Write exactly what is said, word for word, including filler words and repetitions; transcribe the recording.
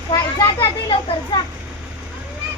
काय जा जा दे लवकर जा.